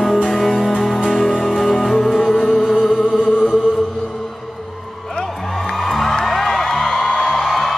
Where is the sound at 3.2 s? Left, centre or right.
Left.